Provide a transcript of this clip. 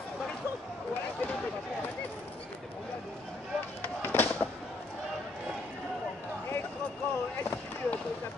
Ecco,